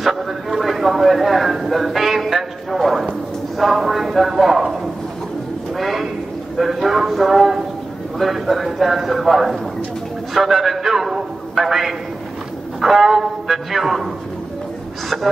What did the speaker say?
So that you may comprehend that pain and joy, suffering and love, make that your soul lives an intensive life. So that in you I may call that you.